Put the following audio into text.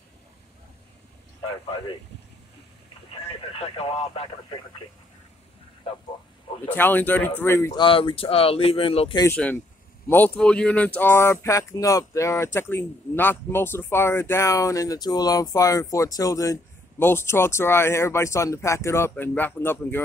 958. Second while back on the frequency. Battalion 33 leaving location. Multiple units are packing up. They are technically knocked most of the fire down in the 2-alarm fire in Fort Tilden. Most trucks are out here. Everybody's starting to pack it up and wrapping up and getting.